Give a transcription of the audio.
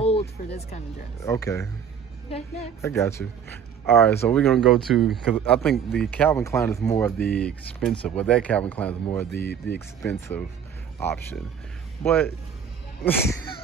Old for this kind of dress. Okay. Okay, next. I got you. All right, so we're going to go to, because I think the Calvin Klein is more of the expensive. Well, that Calvin Klein is more of the expensive option. But.